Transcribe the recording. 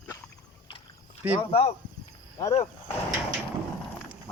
พี่ ต้องมาเร็ว